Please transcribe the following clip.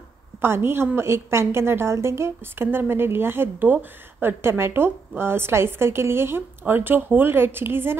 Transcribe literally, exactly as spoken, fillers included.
पानी हम एक पैन के अंदर डाल देंगे। उसके अंदर मैंने लिया है दो टमाटो स्लाइस करके लिए हैं और जो whole red chillies है ना।